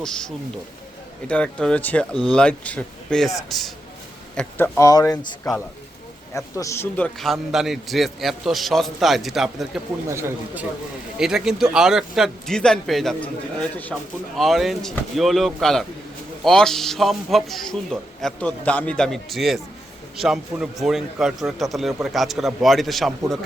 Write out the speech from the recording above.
সুন্দর। এটার একটা রয়েছে লাইট পেস্ট, একটা অরেঞ্জ কালার। এত সুন্দর খানদানি ড্রেস এত সস্তায়, যেটা আপনাদেরকে পূর্ণিমা শাড়ি দিচ্ছে। এটা কিন্তু আরও একটা ডিজাইন পেয়ে যাচ্ছেন, যেটা রয়েছে সম্পূর্ণ orange yellow colour. অসম্ভব সুন্দর, এত দামি দামি ড্রেস, সম্পূর্ণ বোরিং কাটওয়ার্ক তাতালের উপরে কাজ করা, বডিতে সম্পূর্ণ।